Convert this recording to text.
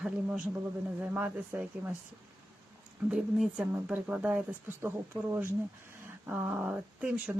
Можна було би не займатися якимось дрібницями, перекладаєте з пустого в порожнє, тим, що